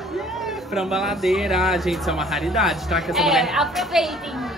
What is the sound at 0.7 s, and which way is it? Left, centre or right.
Speech, centre.